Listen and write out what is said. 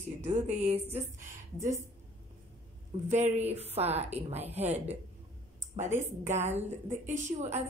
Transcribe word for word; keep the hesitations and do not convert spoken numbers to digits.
You do this, just just very far in my head. But this girl, the issue.